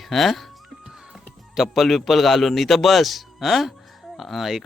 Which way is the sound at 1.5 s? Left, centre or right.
Centre.